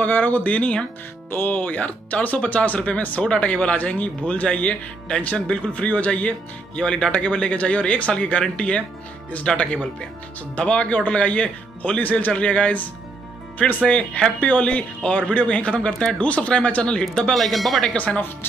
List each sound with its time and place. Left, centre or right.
0.0 s speech: left
1.3 s speech: left
6.8 s speech: centre
10.6 s speech: left
12.0 s speech: left
12.3 s speech: left
13.8 s speech: left
17.3 s speech: centre
17.9 s speech: left